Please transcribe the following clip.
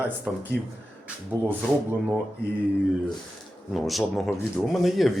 станків було зроблено і, ну, жодного відео. У мене є.